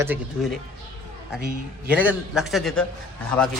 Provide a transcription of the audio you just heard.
की धुवेले आणि हे लगेच लक्षात येतं. आणि हा बाकी.